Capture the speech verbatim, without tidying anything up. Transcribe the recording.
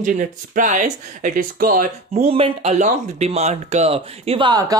In its price, it is called movement along the demand curve. ಇವಾಗ.